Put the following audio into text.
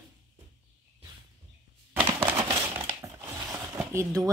E duas.